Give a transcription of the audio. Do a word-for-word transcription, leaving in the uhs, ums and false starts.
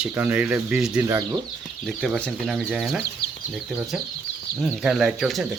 কারণ এটা বিশ দিন রাখবো। দেখতে পাচ্ছেন কিনা আমি জানি না, দেখতে পাচ্ছেন। হুম, এখানে লাইট চলছে।